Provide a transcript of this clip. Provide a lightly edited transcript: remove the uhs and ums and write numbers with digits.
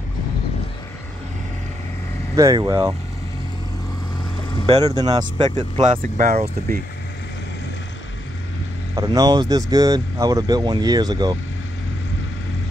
Very well. Better than I expected plastic barrels to be. If I'd have known it was this good, I would have built one years ago.